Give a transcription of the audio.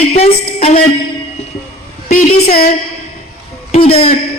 Request our PT sir to the